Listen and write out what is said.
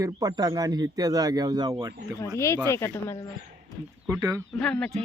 पटांगण ही त्या जाग्यावर जाऊ वाटतं मला. बरं, यायचंय का बाकी तुम्हाला मग? कुठं? मामाच्या.